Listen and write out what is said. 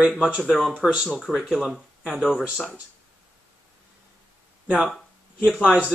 Much of their own personal curriculum and oversight. Now, he applies